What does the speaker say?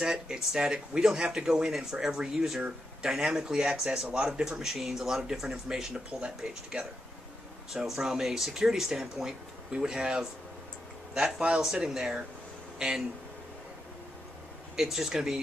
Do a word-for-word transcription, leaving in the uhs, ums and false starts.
Set, it's static. We don't have to go in and for every user dynamically access a lot of different machines, a lot of different information to pull that page together. So from a security standpoint, we would have that file sitting there, and it's just gonna be